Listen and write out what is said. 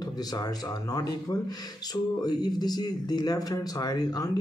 Of the sides are not equal. So if this is the left hand side is